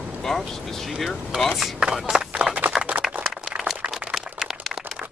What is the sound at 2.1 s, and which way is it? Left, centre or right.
Run, right.